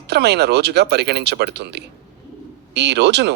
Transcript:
పవిత్రమైన రోజుగా పరిగణించబడుతుంది. ఈ రోజును.